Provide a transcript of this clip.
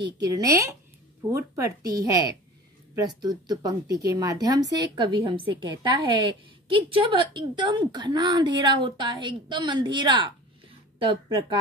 किरणें फूट पड़ती है। प्रस्तुत पंक्ति के माध्यम से कवि हमसे कहता है कि जब एकदम घना अंधेरा होता है, एकदम अंधेरा, तब प्रकाश।